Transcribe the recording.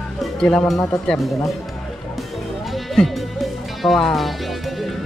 จริงแล้วมันน่าจะแจ่มอยู่นะ เพราะว่า